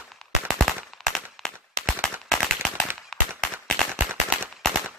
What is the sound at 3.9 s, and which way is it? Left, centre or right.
Gunshot, right.